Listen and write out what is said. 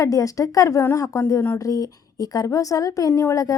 ಕಡ್ಡಿ ಅಷ್ಟು ಕರಿಬೇವನ್ನು ಹಾಕೊಂಡಿವಿ ನೋಡ್ರಿ. ಈ ಕರಿಬೇವು ಸ್ವಲ್ಪ ಎಣ್ಣೆ ಒಳಗೆ.